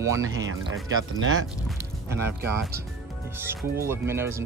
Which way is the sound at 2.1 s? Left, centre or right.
Centre.